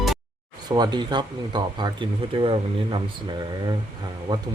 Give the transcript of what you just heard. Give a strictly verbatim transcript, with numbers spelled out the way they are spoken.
สวัสดีครับลุงต่อพากินพุทธเววันนี้นำเสนออาวัตถุ